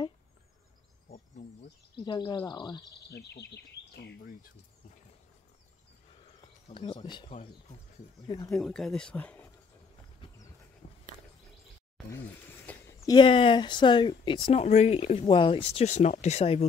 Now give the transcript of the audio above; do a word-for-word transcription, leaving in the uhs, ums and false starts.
Bob Wood. You don't go that way. Red public Arboretum. Okay. That looks like it's private property. Yeah, I think we go this way. Yeah, so it's not really, well, it's just not disabled.